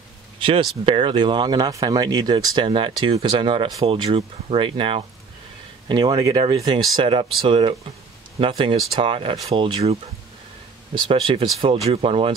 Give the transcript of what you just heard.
Just barely long enough. I might need to extend that too because I'm not at full droop right now. And you want to get everything set up so that nothing is taut at full droop, especially if it's full droop on one